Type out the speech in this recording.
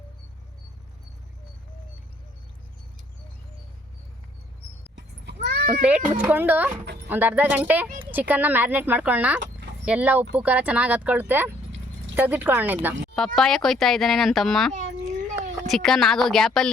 ಒಂದು ಪ್ಲೇಟ್ ಮುಚ್ಕೊಂಡು ಒಂದು ಅರ್ಧ ಗಂಟೆ ಚಿಕನ್ನ ಮ್ಯಾರಿನೇಟ್ ಮಾಡ್ಕೊಳ್ಳೋಣ. ಎಲ್ಲ ಉಪ್ಪು ಖಾರ ಚೆನ್ನಾಗಿ ಹತ್ಕೊಳ್ಳುತ್ತೆ. ತೆಗೆದಿಟ್ಕೊಳ್ಳೋಣ ಇದನ್ನ. ಪಪ್ಪಾಯ ಕೊಯ್ತಾ ಇದ್ದಾನೆ ನನ್ನ ತಮ್ಮ ಚಿಕನ್ ಆಗೋ ಗ್ಯಾಪಲ್ಲಿ.